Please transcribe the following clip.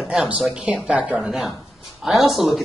an m, so I can't factor out an m. I also look at